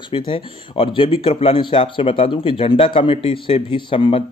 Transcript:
भी थे। और जेबी कृपलानी से आपसे बता दूं कि झंडा कमेटी से भी संबंध।